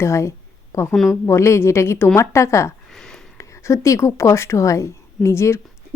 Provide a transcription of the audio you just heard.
হয়। কখনো বলে যে এটা কি তোমার টাকা? সত্যি খুব কষ্ট হয় নিজের।